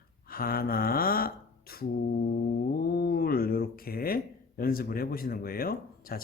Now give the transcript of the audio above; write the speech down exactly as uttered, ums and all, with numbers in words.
하나, 둘, 이렇게 연습을 해보시는 거예요. 자.